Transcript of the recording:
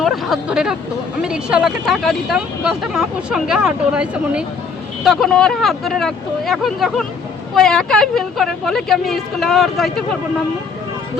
ওর হাত ধরে রাখতো। আমি রিক্সাওয়ালাকে টাকা দিতাম, বলতাম আপুর সঙ্গে হাঁটো রাইসামণি, তখন ওর হাত ধরে রাখতো। এখন যখন ও একাই ফিল করে, বলে কি আমি স্কুলে আর যাইতে পারবো না আম্মু।